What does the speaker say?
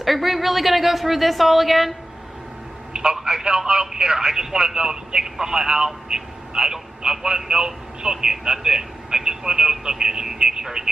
Are we really gonna go through this all again? Oh, I don't care. I just want to know. Just take it from my house. I want to know who took it. That's it. I just want to know who took it and make sure.